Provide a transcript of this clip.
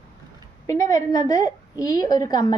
പിന്നെ വരുന്നത് ഈ ഒരു കമ്മൽ.